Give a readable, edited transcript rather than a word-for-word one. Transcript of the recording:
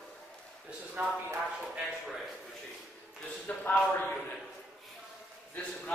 This is not the actual x-ray machine. This is the power unit. This is not.